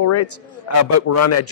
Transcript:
Rates, but we're on that.